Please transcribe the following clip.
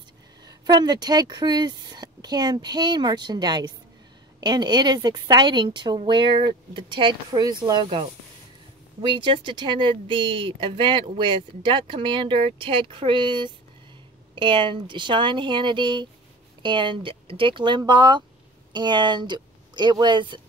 From the Ted Cruz campaign merchandise. And it is exciting to wear the Ted Cruz logo. We just attended the event with Duck Commander Ted Cruz and Sean Hannity and Dick Limbaugh, and it was